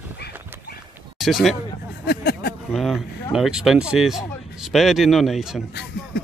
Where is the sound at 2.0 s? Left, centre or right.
Left.